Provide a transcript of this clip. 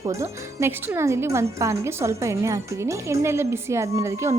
Next ನಾನಿಲ್ಲಿ ಒಂದು ಪ್ಯಾನ್ಗೆ ಸ್ವಲ್ಪ ಎಣ್ಣೆ ಹಾಕಿದ್ದೀನಿ. ಎಣ್ಣೆ ಎಲ್ಲ ಬಿಸಿ ಆದಮೇಲೆ ಅದಕ್ಕೆ ಒಂದು